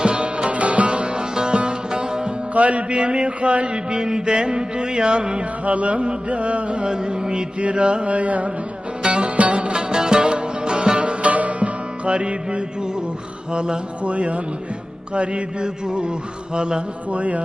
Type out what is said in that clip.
Kalbimi kalbinden duyan halım değil midir ayan? Garibi bu hala koyan, garibi bu hala koyan.